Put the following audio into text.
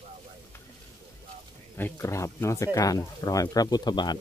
ไปกราบนมัสการรอยพระพุทธบาท